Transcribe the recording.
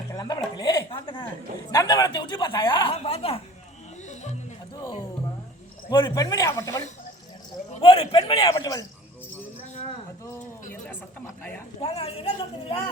நந்தவனத்திலே நந்தவனத்தை உற்று பார்த்தாயா? பார்த்தேன். அதோ ஒரு பெண்மணி ஆப்பட்டவள், ஒரு பெண்மணி ஆப்பட்டவள். அதோ என்ன சத்தம் பார்த்தாயா? என்ன சொல்றீங்க?